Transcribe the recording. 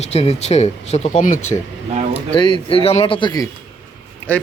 মিষ্টি নিচ্ছে, সে তো কম নিচ্ছে। এই গামলাটাতে কি? এই।